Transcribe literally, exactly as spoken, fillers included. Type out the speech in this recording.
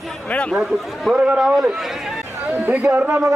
Madam. త్వరగా రావాలి. Decay Arunamma.